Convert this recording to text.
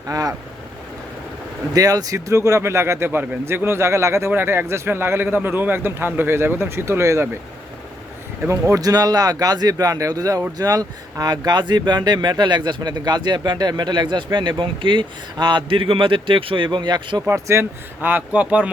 দেয়াল ছিদ্র করে আপনি লাগাতে পারবেন, যে কোনো জায়গায় লাগাতে পারেন। একটা অ্যাডজাস্ট ফ্যান লাগালে কিন্তু আপনার রুম একদম ঠান্ডা হয়ে যাবে, একদম শীতল হয়ে যাবে। এবং অরিজিনাল গাজী ব্র্যান্ডের, অরিজিনাল গাজী ব্র্যান্ডের metal exhaust fan, গাজী ব্র্যান্ডের metal exhaust fan এবং কি দীর্ঘমেয়াদী টেকসই এবং 100% কপার।